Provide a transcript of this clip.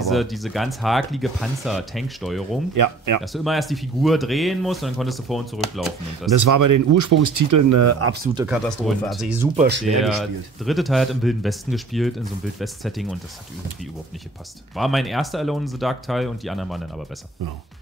Diese ganz hakelige Panzer-Tank-Steuerung. Dass du immer erst die Figur drehen musst und dann konntest du vor- und zurücklaufen. Und das war bei den Ursprungstiteln eine absolute Katastrophe. Hat sich super schwer gespielt. Der dritte Teil hat im Wilden Westen gespielt, in so einem Wild-West-Setting, und das hat irgendwie überhaupt nicht gepasst. War mein erster Alone in the Dark Teil und die anderen waren dann aber besser. Genau.